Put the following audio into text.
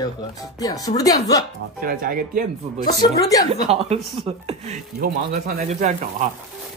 盒是电，是不是电子？啊，现在加一个电字都行。这是不是电子？是。以后盲盒商家就这样搞哈。